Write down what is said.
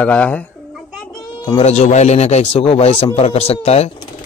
लगाया है। तो मेरा जो भाई लेने का इच्छुक हो भाई संपर्क कर सकता है।